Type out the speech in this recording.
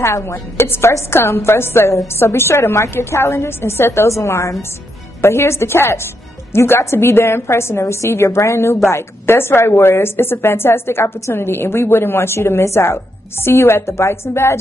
Have one. It's first come, first served, so be sure to mark your calendars and set those alarms. But here's the catch. You've got to be there in person to receive your brand new bike. That's right, Warriors. It's a fantastic opportunity, and we wouldn't want you to miss out. See you at the Bikes and Badges.